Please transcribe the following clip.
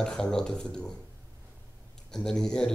Charata for doing. And then he added.